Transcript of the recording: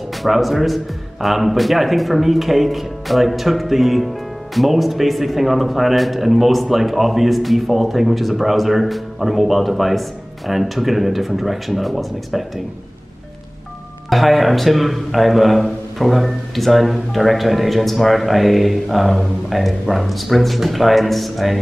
Browsers. But yeah, I think for me, Cake like took the most basic thing on the planet and most like obvious default thing, which is a browser on a mobile device, and took it in a different direction that I wasn't expecting. Hi, I'm Tim. I'm a product design director at AJ&Smart. I run sprints with clients. I